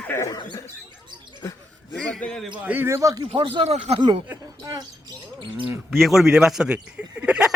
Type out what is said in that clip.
এই রেবা কি ফর্সা না কালো? বিয়ে করবি রে বাচ্চাতে।